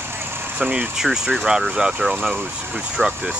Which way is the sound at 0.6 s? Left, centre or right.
Right.